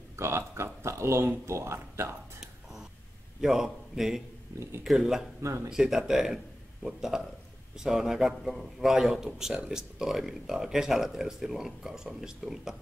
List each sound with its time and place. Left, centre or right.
0.1 s speech: right
0.8 s a sound: right
1.2 s speech: right
3.3 s a man's voice: centre
5.4 s speech: right
5.7 s a man's voice: centre